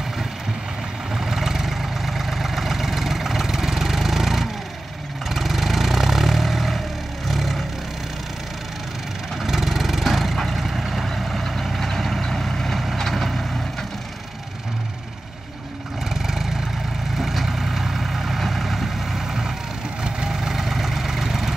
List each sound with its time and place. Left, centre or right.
1.1 s vehicle: centre
9.4 s vehicle: centre
16.1 s vehicle: centre
20.3 s vehicle: centre